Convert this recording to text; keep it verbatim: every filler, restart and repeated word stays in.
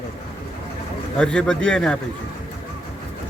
અરજી બધી એને આપી છે.